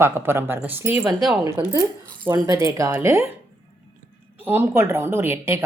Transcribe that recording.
பார்க்க போகிறோம் பாருங்கள். ஸ்லீவ் வந்து அவங்களுக்கு வந்து 9.25, ஆம்கோல் ரவுண்டு ஒரு 8.25.